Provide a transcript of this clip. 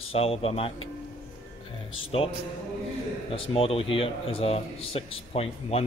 Salvamac stop. This model here is a 6.1